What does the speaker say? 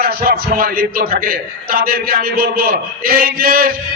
সব সময় লিপ্ত থাকে। তাদেরকে আমি বলবো, এই দেশ।